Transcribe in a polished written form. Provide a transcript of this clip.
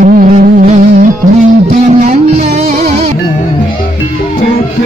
(no speech)